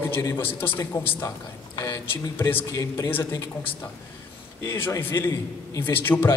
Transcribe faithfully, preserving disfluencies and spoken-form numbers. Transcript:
Dinheiro de você. Então você tem que conquistar, cara. É time empresa que a empresa tem que conquistar. E Joinville investiu para